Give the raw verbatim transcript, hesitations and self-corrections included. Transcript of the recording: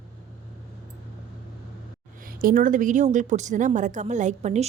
என்னோட இந்த வீடியோ உங்களுக்கு பிடிச்சதுன்னா மறக்காமல் லைக் பண்ணி.